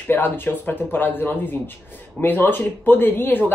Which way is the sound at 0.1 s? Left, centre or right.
Left.